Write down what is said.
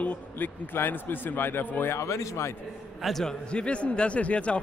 Liegt ein kleines bisschen weiter vorher, aber nicht weit. Also, Sie wissen, das ist jetzt auch